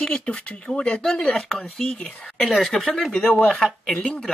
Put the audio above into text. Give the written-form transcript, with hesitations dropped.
Sigues tus figuras? ¿Dónde las consigues? En la descripción del video voy a dejar el link de la